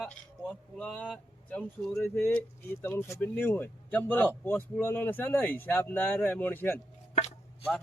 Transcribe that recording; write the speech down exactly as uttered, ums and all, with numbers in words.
પોસ પુળા ચમ સોરે છે એ તમને ખબર નહીં હોય. ચમ બોલો? પોસ પુળાનો છે ને હિસાબ ના રહે મોણસન. વાત.